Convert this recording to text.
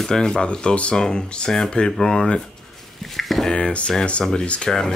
Thing about to throw some sandpaper on it and sand some of these cabinet.